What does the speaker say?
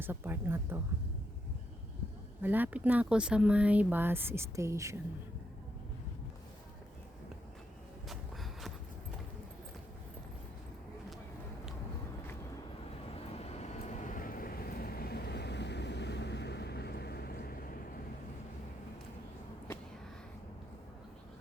Sa part na to. Malapit na ako sa may bus station.